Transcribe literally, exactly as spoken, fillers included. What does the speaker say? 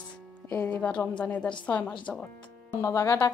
এবার রমজান এদের ছয় মাস যাবত অন্য জায়গায়।